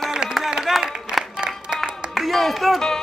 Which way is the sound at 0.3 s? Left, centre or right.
Centre.